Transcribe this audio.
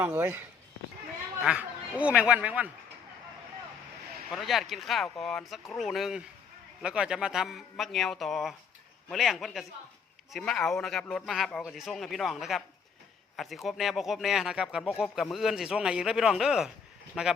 น้องเอ๋ย อ่ะอู้แมงวันแมงวัน ขออนุญาตกินข้าวก่อนสักครู่หนึ่ง แล้วก็จะมาทำมักแงวต่อ เมื่อแรงเพิ่นก็ สิมาเอานะครับรถมาหับเอาก็สิส่งให้พี่น้องนะครับ อาจสิครบแน่บ่ครบแน่นะครับคันบ่ครบกับมืออื่นสิส่งให้อีกเด้อพี่น้องเด้อนะครับ